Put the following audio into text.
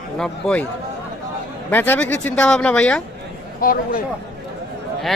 90। বেচা বিক্রি চিন্তা ভাবনা ভাইয়া?